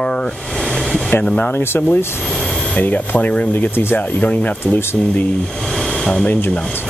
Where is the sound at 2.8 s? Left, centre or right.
Left.